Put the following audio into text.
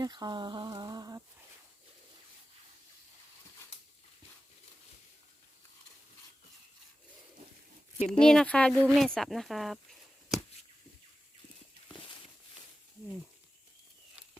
นะครับ นี่นะคะดูแม่สับนะครับ